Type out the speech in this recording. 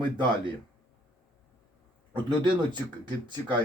Далі. От людину цікавить.